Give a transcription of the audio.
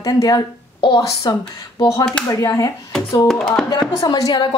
And they are awesome, बहुत ही बढ़िया है। सो अगर आपको समझ नहीं आ रहा।